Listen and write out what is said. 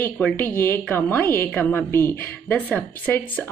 Equal to A comma A comma B. The subsets.